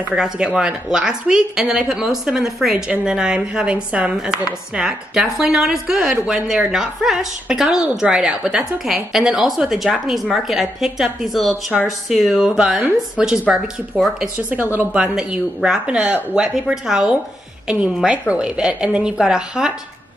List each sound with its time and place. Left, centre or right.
0.1 s chopping: centre
9.6 s a woman's voice: centre
12.1 s chopping: centre
14.3 s a woman's voice: right
14.9 s chopping: centre